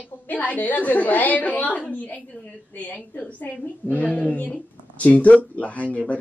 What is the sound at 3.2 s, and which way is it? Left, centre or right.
Speech, left.